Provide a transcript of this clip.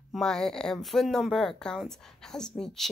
My phone number account has been changed.